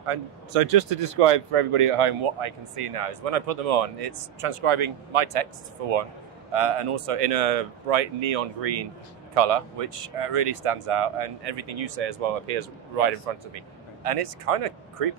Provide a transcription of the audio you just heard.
And so just to describe for everybody at home what I can see now is when I put them on, it's transcribing my text for one, and also in a bright neon green color, which really stands out, and everything you say as well appears right in front of me. And it's kind of creepy.